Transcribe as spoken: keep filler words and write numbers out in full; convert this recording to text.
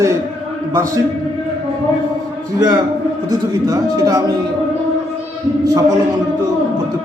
বার্ষিক ক্রীড়া প্রতিযোগিতা, সেটা আমি সাফল্যমণ্ডিত করতে।